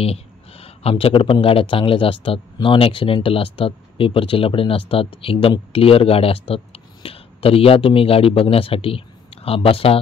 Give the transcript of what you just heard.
आमच्याकडे पण गाड्या चांगल्याच असतात, नॉन ॲक्सिडेंटल असतात, पेपरचे लफडे नसतात, एकदम क्लिअर गाड्या असतात. तर या तुम्ही गाडी बघण्यासाठी, बसा.